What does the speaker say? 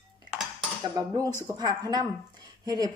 ก็บำรุงสุขภาพเฮานำ เฮ็ดให้